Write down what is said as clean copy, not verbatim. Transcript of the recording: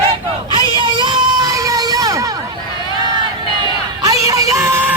ಅಯ್ಯಯ್ಯೋ, ಅಯ್ಯಯ್ಯೋ, ಅಯ್ಯಯ್ಯೋ.